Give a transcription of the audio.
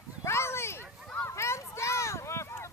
Riley, hands down.